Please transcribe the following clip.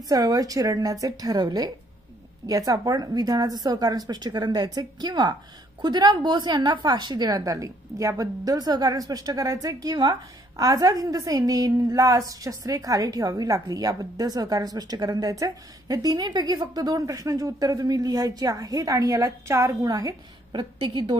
चळवळ चिरडण्याचे ठरवले, याचा आपण विधानाचं सहकारण स्पष्टीकरण द्यायचे, किंवा खुदिराम बोस यांना फाशी देण्यात आली याबद्दल सहकारण स्पष्ट करायचे, किंवा आझाद हिंद सेनेला शस्त्रे खाली ठेवावी लागली याबद्दल सहकारण स्पष्टीकरण द्यायचे. या तिन्हीपैकी फक्त 2 प्रश्नांची उत्तरं तुम्ही लिहायची आहेत आणि याला 4 गुण आहेत, प्रत्येकी 2.